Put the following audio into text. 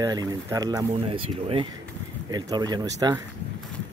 De alimentar la mona de Siloé. El toro ya no está.